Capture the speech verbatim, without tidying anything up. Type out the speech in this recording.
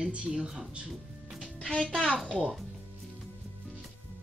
人体有好处。开大火。